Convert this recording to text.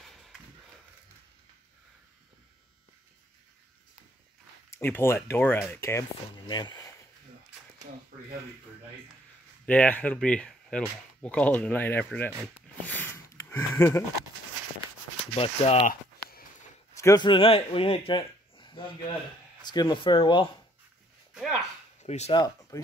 You pull that door out of that cab for me, man. Yeah, sounds pretty heavy for a night. Yeah, we'll call it a night after that one. But it's good for the night. What do you think, Trent? Done good. Let's give him a farewell. Yeah. Peace out. Peace.